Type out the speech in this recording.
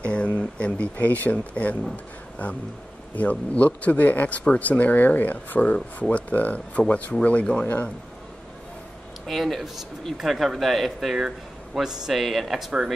And be patient and look to the experts in their area for what's really going on. And if you kind of covered that, if there was, say, an expert,